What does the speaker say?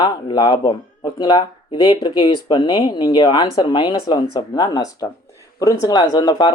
லாபம். ஓகேங்களா? இதே ட்ரிக்கை யூஸ் பண்ணி நீங்கள் ஆன்சர் மைனஸில் வந்துச்சு அப்படின்னா நஷ்டம். புரிஞ்சுங்களா? ஸோ இந்த.